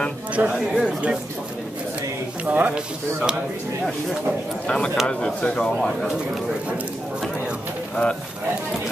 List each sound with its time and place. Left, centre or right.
0.4 s speech: right
2.4 s speech: right
4.6 s speech: centre
7.9 s speech: centre